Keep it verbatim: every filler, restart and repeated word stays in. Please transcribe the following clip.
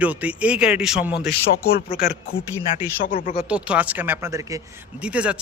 ভিডিওতে এই গাড়িটি সম্বন্ধে সকল প্রকার খুঁটি নাটি, সকল প্রকার তথ্য আজকে আমি আপনাদেরকে দিতে যাচ্ছি।